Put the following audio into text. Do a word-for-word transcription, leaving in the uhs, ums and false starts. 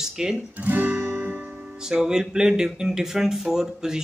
Scale. So we'll play in different four positions.